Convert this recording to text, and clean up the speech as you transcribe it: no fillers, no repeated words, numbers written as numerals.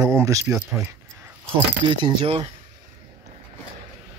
عمرش بیاد پایین. خب بیاید اینجا.